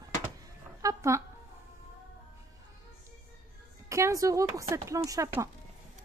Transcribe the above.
À pain. 15 € pour cette planche à pain.